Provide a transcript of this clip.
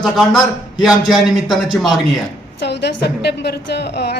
काढणार, ही आमच्या या निमित्तानाची मागणी आहे. 14 सप्टेंबरचं.